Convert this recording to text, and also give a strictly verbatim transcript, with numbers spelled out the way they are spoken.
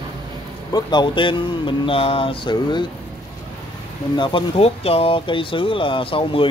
Bước đầu tiên mình xử mình phân thuốc cho cây sứ là sau mười.